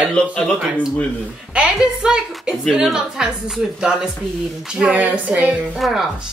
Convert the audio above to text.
I love to be winning. And it's like, it's been a long time since we've done a speed eating challenge. Yeah, same. Oh my gosh.